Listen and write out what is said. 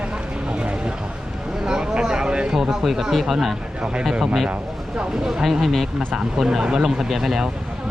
ทำไงพี่ครับ โทรไปคุยกับพี่เขาหน่อย เขาให้เบอร์มาแล้ว ให้เมคมา3คนหน่อยว่าลงทะเบียนไปแล้ว